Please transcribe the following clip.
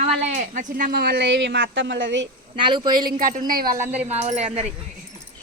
వాళ్ళ మా చిన్నమ్మ వాళ్ళ ఇవి, మా అత్తమ్మలది. నాలుగు పొయ్యిలు ఇంకా అటు ఉన్నాయి వాళ్ళందరి, మా వాళ్ళ అందరి.